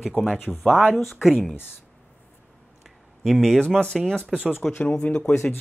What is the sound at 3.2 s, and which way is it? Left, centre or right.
Speech, centre.